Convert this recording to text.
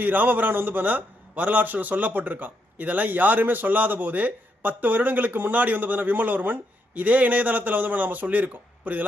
ராமபிரான் வந்து வரலாற்றில் சொல்லப்பட்டிருக்கான். இதெல்லாம் யாருமே சொல்லாத போது 10 வருடங்களுக்கு முன்னாடி வந்து பார்த்தீங்கன்னா விமலவர்மன் இதே இணையதளத்தில் வந்து நாம சொல்லியிருக்கோம். புரியுதுங்களா?